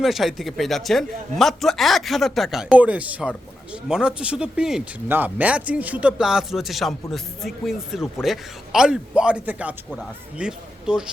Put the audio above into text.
শাড়ি থেকে পেয়ে যাচ্ছেন মাত্র 1000 টাকায়। ওরে সর্বনাশ, মনে হচ্ছে শুধু প্রিন্ট না, ম্যাচিং সুতো প্লাস রয়েছে সম্পূর্ণ সিকোয়েন্সের উপরে অল বডিতে কাজ করা, স্লিভস তো।